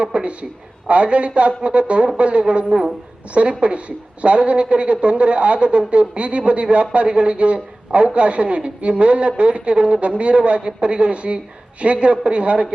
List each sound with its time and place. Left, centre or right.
0.0 s a woman's voice: right